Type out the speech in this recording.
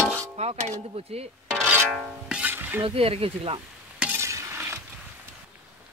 பாவக்காய் வந்து போச்சு. உங்களுக்கு இறக்கி வச்சுக்கலாம்.